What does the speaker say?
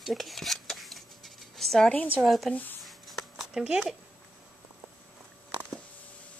Look here. The sardines are open. Come get it.